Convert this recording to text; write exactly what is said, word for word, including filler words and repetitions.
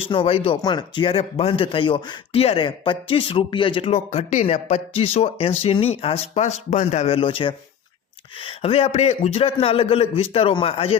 નો વાયદો પણ જ્યારે બંધ થયો ત્યારે પચીસ રૂપિયા જેટલો ઘટીને પચીસો એંસીની આસપાસ બંધ આવેલો છે. હવે આપણે ગુજરાતના અલગ અલગ વિસ્તારોમાં આજે.